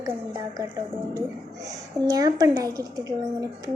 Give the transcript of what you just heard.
ഉണ്ടാക്കാം കേട്ടോ. അതുകൊണ്ട് ഞാൻ ഇപ്പം ഉണ്ടാക്കിയെടുത്തിട്ടുള്ള ഇങ്ങനെ.